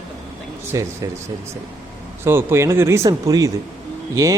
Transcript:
சரி சரி சரி சரி. ஸோ இப்போ எனக்கு ரீசன் புரியுது. ஏன்.